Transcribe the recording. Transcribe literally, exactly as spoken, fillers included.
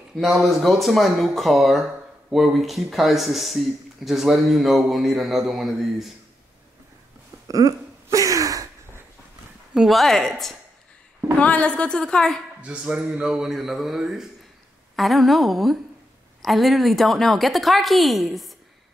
Now let's go to my new car where we keep Kaius' seat. Just letting you know we'll need another one of these. What? Come on, let's go to the car. Just letting you know we'll need another one of these? I don't know. I literally don't know. Get the car keys.